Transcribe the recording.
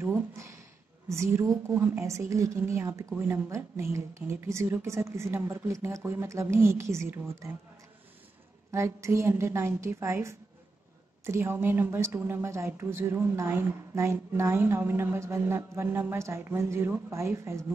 0 को हम ऐसे ही लिखेंगे, यहाँ पे कोई नंबर नहीं लिखेंगे क्योंकि 0 के साथ किसी नंबर को लिखने का कोई मतलब नहीं, एक ही 0 होता है। Right 395, 3 how many numbers? 2 numbers, write 2 0 9 9 9 how many numbers? 1 1 numbers, write 1 0 5 has no.